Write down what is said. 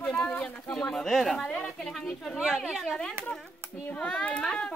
De madera. De madera que les han hecho el hoyo hacia adentro y buscan el mazo.